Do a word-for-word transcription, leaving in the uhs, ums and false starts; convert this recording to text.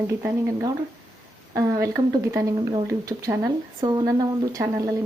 Geetha Ninganagoudar. Welcome to Geetha Ninganagoudar YouTube channel. So ನನ್ನ ಒಂದು ಚಾನಲಲ್ಲಿ.